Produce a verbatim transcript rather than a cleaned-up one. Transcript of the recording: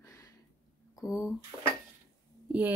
구, 예.